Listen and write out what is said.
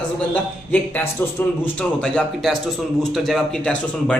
अश्वगंधा ये एक testosterone booster होता है। जब आपकी टेस्टोस्टेरोन बूस्टर, जब आपकी टेस्टोस्टेरोन बढ़